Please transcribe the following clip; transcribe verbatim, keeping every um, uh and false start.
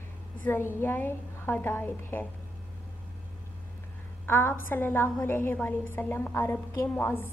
ज़रिया हदायत है। आप सल्लल्लाहु अलैहि वसल्लम अरब के।